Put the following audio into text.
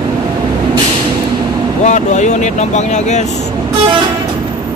Wah, 2 unit nampaknya guys.